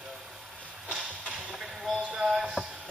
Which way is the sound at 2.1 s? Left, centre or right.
Centre.